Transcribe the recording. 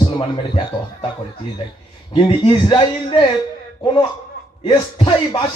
মুসলমান মেরেছে, এত হত্যা করেছে ইসরায়েল। কিন্তু ইসরায়েলদের কোন স্থায়ী।